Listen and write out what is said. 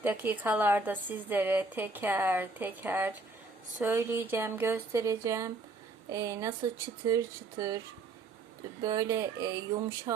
Dakikalarda sizlere teker teker söyleyeceğim, göstereceğim. Nasıl çıtır çıtır böyle yumuşak.